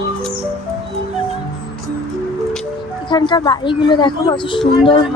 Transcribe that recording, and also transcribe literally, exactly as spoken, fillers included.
এখানকার বাড়িগুলো দেখো কত সুন্দর।